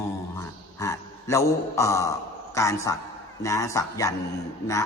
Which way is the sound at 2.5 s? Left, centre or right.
Centre.